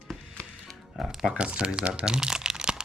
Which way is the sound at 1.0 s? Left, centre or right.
Centre.